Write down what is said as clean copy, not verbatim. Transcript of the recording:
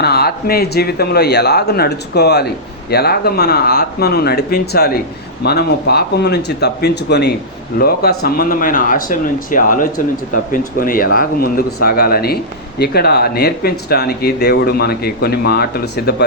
ఆత్మీయ జీవితంలో ఎలాగ నడుచుకోవాలి, ఎలాగ మన ఆత్మను నడిపించాలి, మనము పాపము నుంచి తప్పించుకొని లోక సంబంధమైన ఆశల నుంచి ఆలోచన నుంచి తప్పించుకొని ఎలాగ ముందుకు సాగాలని ఇక్కడ నేర్పించడానికి దేవుడు మనకి కొన్ని మాటలు.